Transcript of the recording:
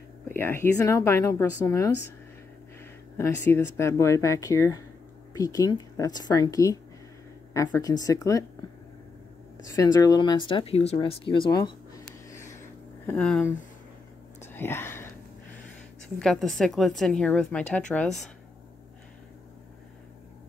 But yeah, he's an albino bristlenose. And I see this bad boy back here peeking. That's Frankie, African cichlid. His fins are a little messed up. He was a rescue as well. So yeah. So we've got the cichlids in here with my tetras.